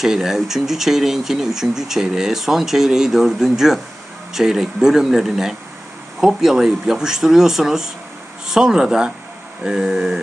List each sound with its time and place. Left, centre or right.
0.0 s speech: centre